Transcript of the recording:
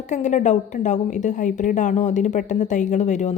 ആർക്കെങ്കിലും ഡൗട്ട് ഉണ്ടാകും, ഇത് ഹൈബ്രിഡ് ആണോ, അതിന് പെട്ടെന്ന് തൈകൾ വരുമോ.